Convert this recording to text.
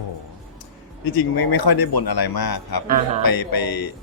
ที่จริงไม่ค่อยได้บนอะไรมากครับ อ่าฮะ ไป